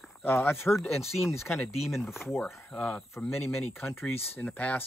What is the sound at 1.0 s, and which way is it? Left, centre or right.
Speech, centre.